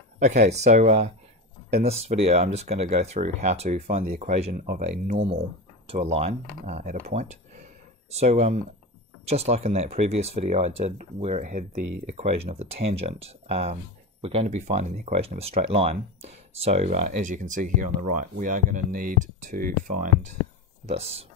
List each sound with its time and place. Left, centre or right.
0.2 s speech: right